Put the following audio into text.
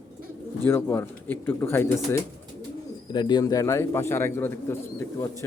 Zero পর একটু একটু খাইতেছে, এটা ডিম দেয় নাই। পাশে আরেক জোড়া দেখতে পাচ্ছেন।